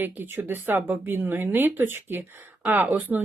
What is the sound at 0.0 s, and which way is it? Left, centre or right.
Speech, right.